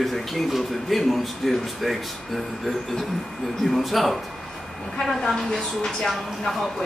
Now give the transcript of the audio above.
The king of the demons, Jesus takes the demons out. 我们看到当耶稣将那个鬼。